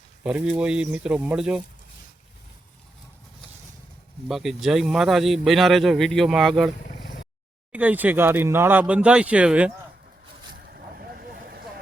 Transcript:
ભરવી હોય એ મિત્રો મળજો. બાકી જય માતાજી, બન્યા રહેજો વિડીયોમાં આગળ. ગઈ છે ગાડી, નાળા બંધાય છે હવે.